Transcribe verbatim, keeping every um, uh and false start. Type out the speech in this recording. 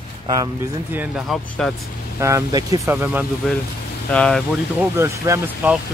Ähm, wir sind hier in der Hauptstadt ähm, der Kiffer, wenn man so will, äh, wo die Droge schwer missbraucht.